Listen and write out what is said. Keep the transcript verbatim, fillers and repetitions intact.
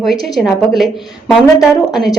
હોય છે, જેના પગલે મામલતદારો અને